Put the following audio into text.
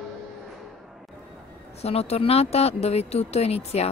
Sono tornata dove tutto è iniziato.